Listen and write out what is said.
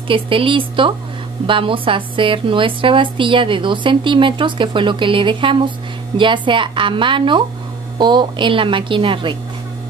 Que esté listo, vamos a hacer nuestra bastilla de 2 centímetros, que fue lo que le dejamos, ya sea a mano o en la máquina recta.